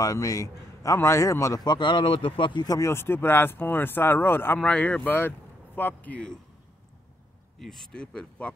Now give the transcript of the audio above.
By me. I'm right here, motherfucker. I don't know what the fuck you come your stupid ass pulling side of the road. I'm right here, bud. Fuck you. You stupid fuck.